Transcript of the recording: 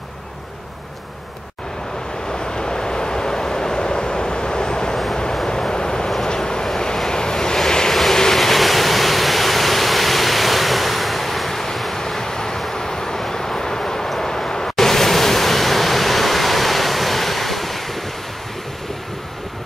(no speech)